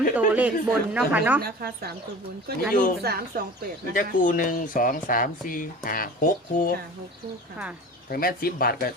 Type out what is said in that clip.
ตัวเลขบนเนาะค่ะเนาะ นะคะสามตัวบนก็จะ มีอยู่ 328 มีจะคู่หนึ่งสองสามสี่ห้าหกคู่ ค่ะหกคู่ค่ะ ค่ะ ถึงแม้10 บาทก็